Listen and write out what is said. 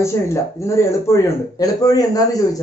ആവശ്യമില്ല. ഇതിനൊരു എളുപ്പവഴിയുണ്ട്. എളുപ്പവഴി എന്താണെന്ന് ചോദിച്ചാൽ